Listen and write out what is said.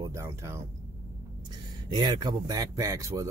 Downtown. He had a couple backpacks with